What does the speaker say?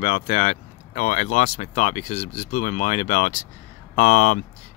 About that. Oh, I lost my thought because it just blew my mind about.